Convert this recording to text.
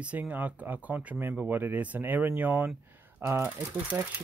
Using, I can't remember what it is, an Erin yarn. It was actually